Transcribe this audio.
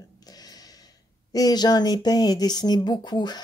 Et j'en ai peint et dessiné beaucoup.